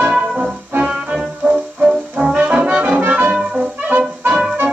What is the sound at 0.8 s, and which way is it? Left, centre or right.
Music, right.